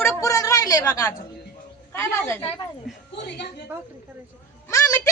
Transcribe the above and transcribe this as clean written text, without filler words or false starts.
एवढं पुरण राहिलंय बघा अजून. काय भाजायचं मामी?